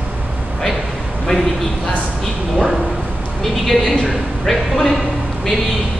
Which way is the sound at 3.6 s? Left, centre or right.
Centre.